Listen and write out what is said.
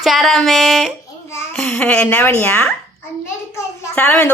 ചാറാമ്മേ, എന്നാ പണിയാ? ചാറാമ്മ?